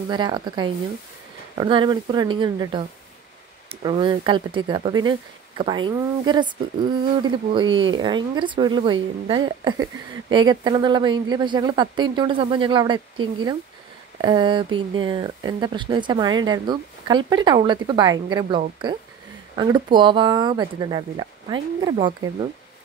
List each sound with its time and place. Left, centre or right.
0.1 s speech: centre
7.7 s speech: right
8.0 s speech: centre
14.2 s speech: centre